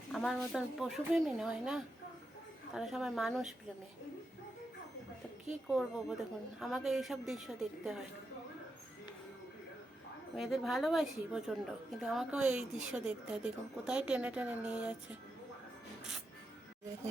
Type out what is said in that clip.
আমার মতন পশুপ্রেমী নয় না, তারা সবাই মানুষ প্রেমী। তো কী করবো দেখুন, আমাকে এইসব দৃশ্য দেখতে হয়। মেয়েদের ভালোবাসি প্রচণ্ড, কিন্তু আমাকেও এই দৃশ্য দেখতে হয়। দেখুন কোথায় টেনে টেনে নিয়ে যাচ্ছে। দেখুন।